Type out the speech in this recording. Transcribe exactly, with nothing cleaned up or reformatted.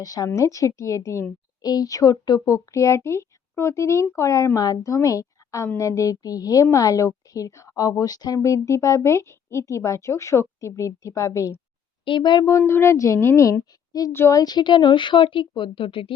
সামনে ছিটিয়ে দিন। এই ছোট্ট প্রক্রিয়াটি প্রতিদিন করার মাধ্যমে আপনাদের গৃহে মা লক্ষ্মীর অবস্থান বৃদ্ধি পাবে, ইতিবাচক শক্তি বৃদ্ধি পাবে। এবার বন্ধুরা জেনে নিন যে জল ছিটানোর সঠিক পদ্ধতিটি।